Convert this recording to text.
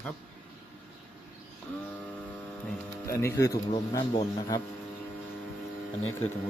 ครับ นี่อันนี้คือถุงลมด้านบนนะครับ อันนี้คือถุง